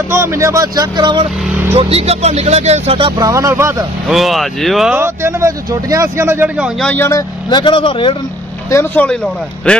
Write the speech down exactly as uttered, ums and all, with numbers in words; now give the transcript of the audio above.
दो महीने बाद चेक करावन, झोटी कप्पा निकले के साडा भरावां नाल वादा। वाह जी वाह। दो तीन विच झोटियां ऐसियां ने जड़ियां होइयां आईयां ने, लेकिन असां रेट तीन सौ लई लाउणा है।